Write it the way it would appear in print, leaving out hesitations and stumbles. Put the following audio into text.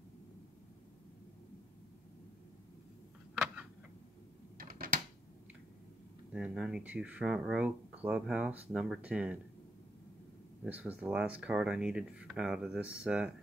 Then 92 front row, clubhouse, number 10. This was the last card I needed out of this set.